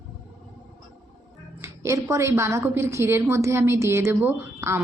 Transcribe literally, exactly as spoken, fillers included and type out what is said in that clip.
এরপর এই বাঁধাকপির ক্ষীরের মধ্যে আমি দিয়ে দেব আম।